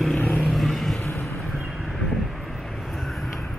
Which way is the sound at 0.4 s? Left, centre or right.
Centre.